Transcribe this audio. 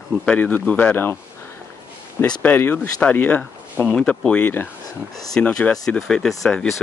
No período do verão. Nesse período estaria com muita poeira, se não tivesse sido feito esse serviço.